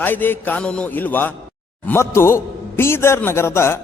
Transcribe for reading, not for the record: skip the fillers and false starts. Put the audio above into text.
ಕಾಯ್ದೆ ಕಾನೂನು ಇಲ್ವಾ? ಮತ್ತು ಬೀದರ್ ನಗರದ.